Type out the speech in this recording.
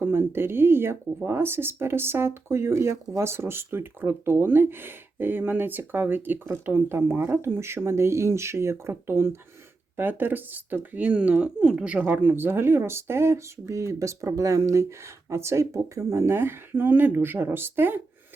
Коментарі, як у вас із пересадкою, як у вас ростуть кротони. І мене цікавить і кротон Тамара, тому що в мене інший є кротон Петерс, так він, ну, дуже гарно взагалі росте собі безпроблемний. А цей поки в мене, ну, не дуже росте.